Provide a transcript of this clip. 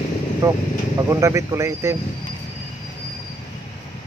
Ito, pag Honda Beat kulay itim.